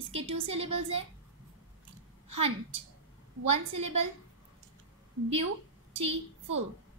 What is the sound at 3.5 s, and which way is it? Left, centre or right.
Speech, centre.